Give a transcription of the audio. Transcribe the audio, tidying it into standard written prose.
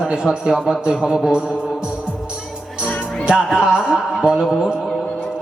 সাথে সত্যি অবাধ্যই হব বোন। দাদা। বলো বোন।